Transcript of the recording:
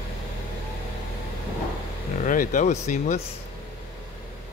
All right, that was seamless.